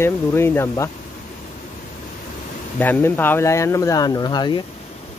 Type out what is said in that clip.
එහෙම දුරින් ඉඳන් බා. බැම්මෙන් පාවෙලා යන්නම දාන්න ඕන හරිය.